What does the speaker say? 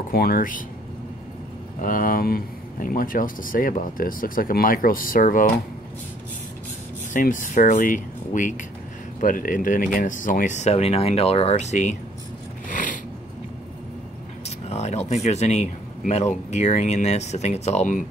Corners. Ain't much else to say about this. Looks like a microservo. Seems fairly weak, but and then again, this is only $79 RC. I don't think there's any metal gearing in this. I think it's all